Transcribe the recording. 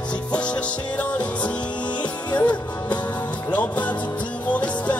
S'il faut chercher dans les tirs l'empreinte de mon espace.